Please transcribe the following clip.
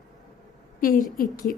1, 2,